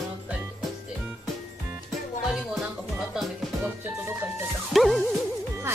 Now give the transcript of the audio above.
らったりとかして、他にもなんかもらったんだけど、ちょっとどっか行っちゃった。は